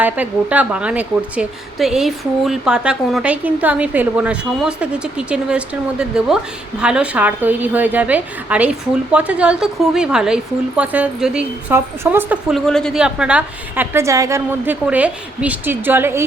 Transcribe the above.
পায়ে গোটা বাগানে করছে। তো এই ফুল পাতা কোনোটাই কিন্তু আমি ফেলবো না, সমস্ত কিছু কিচেন ওয়েস্টের মধ্যে দেবো, ভালো সার তৈরি হয়ে যাবে। আর এই ফুল পচা জল তো খুবই ভালো। এই ফুল পচা যদি সমস্ত ফুলগুলো যদি আপনারা একটা জায়গার মধ্যে করে বৃষ্টির জলে এই।